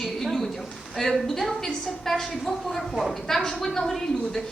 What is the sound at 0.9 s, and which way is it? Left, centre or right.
A woman's voice, centre.